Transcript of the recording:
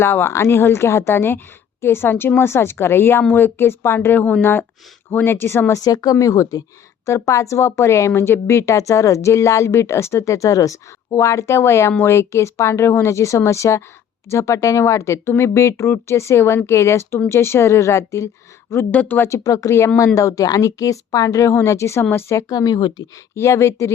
लावा आणि हलक्या हाताने केसांची मसाज करा. यामुळे केस पांढरे होण्याची समस्या कमी होते. तर पाचवा पर्याय म्हणजे बीटाचा रस, जे लाल बीट असतं त्याचा रस. वाढत्या वयामुळे केस पांढरे होण्याची समस्या झपाट्याने वाढते. तुम्ही बीटरूटचे सेवन केल्यास तुमच्या शरीरातील वृद्धत्वाची प्रक्रिया मंदावते आणि केस पांढरे होण्याची समस्या कमी होते. या व्यतिरिक्त.